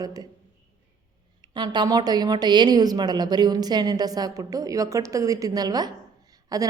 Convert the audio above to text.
ಬರುತ್ತೆ. ನಾನು ಟೊಮೊಟೊ ಗಿಮೊಟೊ ಏನೂ ಯೂಸ್ ಮಾಡಲ್ಲ, ಬರೀ ಹುಣಸೆ ಹಣ್ಣಿನ ರಸ ಹಾಕ್ಬಿಟ್ಟು ಇವಾಗ ಕಟ್ ತೆಗೆದಿಟ್ಟಿದ್ನಲ್ವ ಅದನ್ನು.